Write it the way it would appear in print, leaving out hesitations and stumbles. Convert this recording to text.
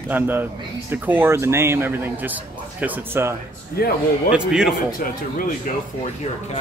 On the decor, the name, everything, just because it's Yeah, well, what we it's beautiful. Wanted to really go for here at